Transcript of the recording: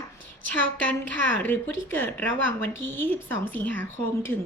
ชาวกันย์ค่ะ หรือผู้ที่เกิดระหว่างวันที่ 22 สิงหาคมถึง